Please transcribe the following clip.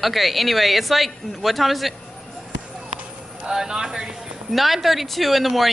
Okay, anyway, it's like, what time is it? 9:32. 9:32 in the morning.